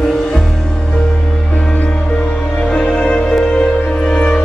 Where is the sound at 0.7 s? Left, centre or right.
Centre.